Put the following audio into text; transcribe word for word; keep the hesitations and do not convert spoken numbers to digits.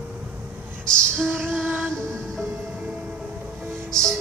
사랑.